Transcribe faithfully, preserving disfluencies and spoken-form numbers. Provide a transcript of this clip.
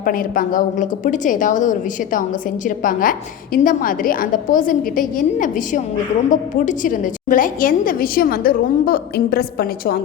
பண்ணியிருப்பாங்க, உங்களுக்கு பிடிச்ச ஏதாவது ஒரு விஷயத்தை அவங்க செஞ்சுருப்பாங்க. இந்த மாதிரி அந்த பர்சன் கிட்ட என்ன விஷயம் உங்களுக்கு ரொம்ப பிடிச்சிருந்துச்சு, உங்களை எந்த விஷயம் வந்து ரொம்ப இம்ப்ரெஸ் பண்ணிச்சோ.